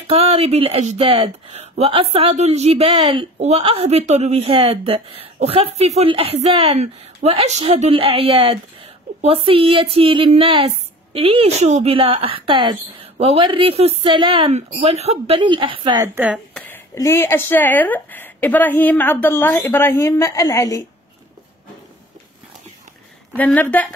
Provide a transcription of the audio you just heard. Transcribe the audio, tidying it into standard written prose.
قارب الأجداد، وأصعد الجبال وأهبط الوهاد، أخفف الأحزان وأشهد الأعياد. وصيتي للناس عيشوا بلا أحقاد، وورثوا السلام والحب للأحفاد. للشاعر إبراهيم عبد الله إبراهيم العلي. إذن نبدأ.